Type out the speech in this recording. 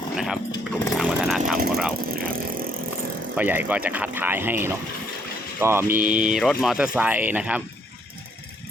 นะครับ กลุ่มช้างวัฒนธรรมของเรานะครับ พ่อใหญ่ก็จะคัดท้ายให้เนาะ ก็มีรถมอเตอร์ไซค์นะครับ